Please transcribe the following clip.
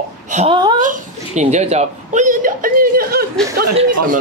嚇，然之後就咁樣。